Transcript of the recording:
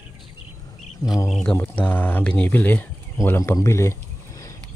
Ng gamot na binibili, walang pambili.